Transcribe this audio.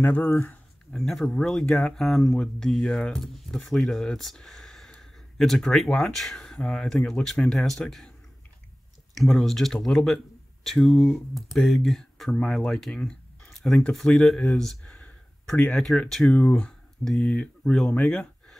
I never really got on with the Phylida. It's a great watch. I think it looks fantastic, but it was just a little bit too big for my liking. I think the Phylida is pretty accurate to the real Omega.